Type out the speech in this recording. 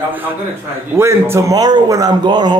I'm gonna try. When tomorrow when I'm going home.